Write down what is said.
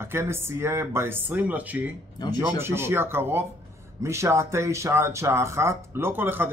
הכנס יהיה ב-20 לתשיעי, יום שישי הקרוב, משעה 9 עד שעה 1. לא כל אחד.